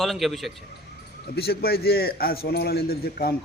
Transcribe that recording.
સોલંકી અભિષેક છે. અભિષેકભાઈ, જે આ સોનાવાલાની અંદર જે કામ